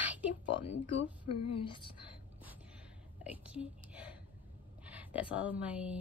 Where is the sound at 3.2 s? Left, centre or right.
Centre.